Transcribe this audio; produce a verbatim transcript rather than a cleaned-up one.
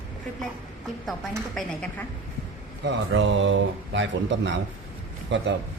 ทริปแรกทริปต่อไปนี่จะไปไหนกันคะ ก็รอปลายฝนต้นหนาว ก็จะ